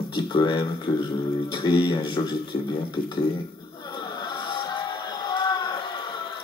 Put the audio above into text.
Un petit poème que j'ai écrit un jour que j'étais bien pété.